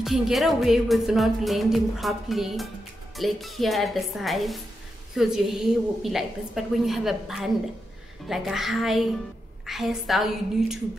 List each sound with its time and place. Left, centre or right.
0.0 s music: centre